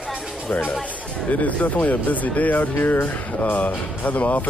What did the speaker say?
Very nice. It is definitely a busy day out here. I have in my office.